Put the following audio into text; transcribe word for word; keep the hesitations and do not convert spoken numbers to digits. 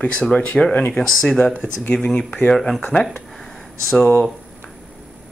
Pixel right here, and you can see that it's giving you pair and connect. So.